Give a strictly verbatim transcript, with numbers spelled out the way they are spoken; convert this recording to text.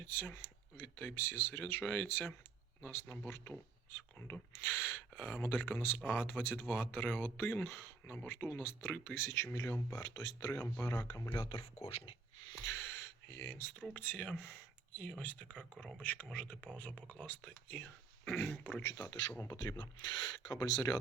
Від Type-C заряджається. У нас на борту, секунду. Е, Моделька у нас А двадцять два один. На борту у нас три тисячі міліампер, тобто три ампера акумулятор в кожній. Є інструкція. І ось така коробочка. Можете паузу покласти і прочитати, що вам потрібно. Кабель заряду.